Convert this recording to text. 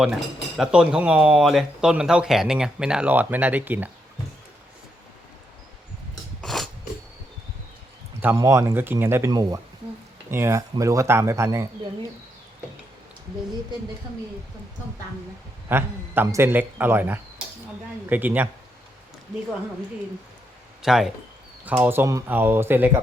นอ่ะ แล้วต้นเขางอเลย ต้นมันเท่าแขนนี่ไงไม่น่ารอดไม่น่าได้กินอ่ะ ทำหม้อหนึ่งก็กินกันได้เป็นหมู่อ่ะ เนี่ยไม่รู้เขาตามไม่พันยังไง เดี๋ยวนี้เส้นเล็กเขามีส้มตำนะ ฮะตำเส้นเล็กอร่อยนะ เอาได้อยู่ เคยกินยัง ดีกว่าขนมจีน ใช่เขาเอาส้มเอาเส้นเล็กอะ